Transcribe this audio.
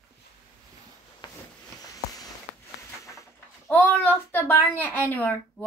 All of the barnyard animals.